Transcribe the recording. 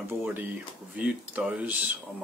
I've already reviewed those on